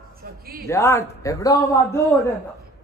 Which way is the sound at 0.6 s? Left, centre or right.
Centre.